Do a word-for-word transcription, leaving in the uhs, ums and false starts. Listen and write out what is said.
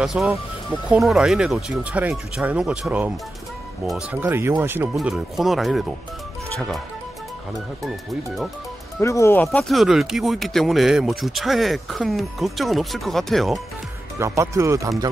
그래서 뭐 코너 라인에도 지금 차량이 주차해 놓은 것처럼 뭐 상가를 이용하시는 분들은 코너 라인에도 주차가 가능할 걸로 보이고요. 그리고 아파트를 끼고 있기 때문에 뭐 주차에 큰 걱정은 없을 것 같아요. 아파트 담장.